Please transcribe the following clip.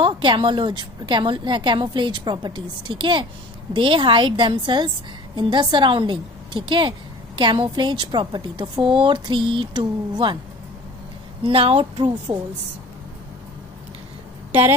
Camouflage properties, ठीक है, they hide themselves in the surrounding, ठीक है, कैमोफ्लेज प्रॉपर्टी। तो 4 3 2 1। Now true false.